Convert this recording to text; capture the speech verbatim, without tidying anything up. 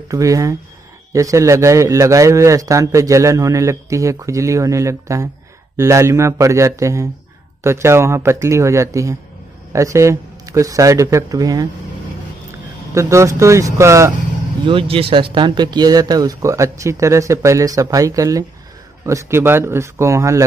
भी हैं, जैसे लगाए लगाए हुए स्थान पे जलन होने लगती है, खुजली होने लगता है, लालिमा पड़ जाते हैं, त्वचा वहाँ पतली हो जाती है, ऐसे कुछ साइड इफ़ेक्ट भी हैं। तो दोस्तों इसका यूज जिस स्थान पे किया जाता है उसको अच्छी तरह से पहले सफाई कर लें, उसके बाद उसको वहाँ।